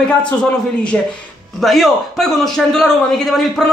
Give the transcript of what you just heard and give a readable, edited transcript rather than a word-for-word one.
Cazzo sono felice. Ma io poi conoscendo la Roma mi chiedevano il pronostico.